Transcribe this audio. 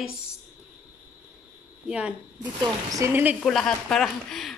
Yan, dito. Sinilid ko lahat para.